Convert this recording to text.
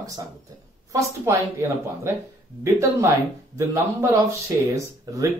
Marks ಆಗುತ್ತೆ. First point ಏನಪ್ಪಾ ಅಂದ್ರೆ, determine the number of shares.